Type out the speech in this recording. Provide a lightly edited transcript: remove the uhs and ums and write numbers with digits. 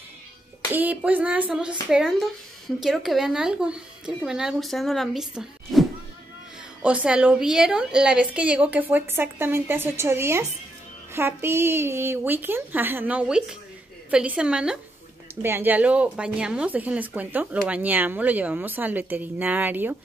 Y pues nada, estamos esperando. Quiero que vean algo. Quiero que vean algo, ustedes no lo han visto. O sea, lo vieron la vez que llegó, que fue exactamente hace 8 días. Happy weekend. Ajá, no week. Feliz semana. Vean, ya lo bañamos, déjenles cuento. Lo bañamos, lo llevamos al veterinario.